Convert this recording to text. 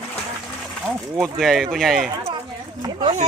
โอ้ตัวใหญ่ตัวใหญ่